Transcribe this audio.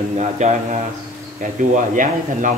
Mình cho ăn cà chua, giá với thanh long.